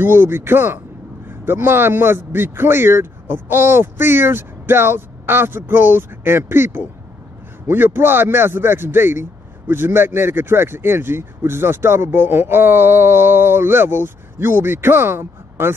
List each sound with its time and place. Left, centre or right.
0.0 s a man's voice: right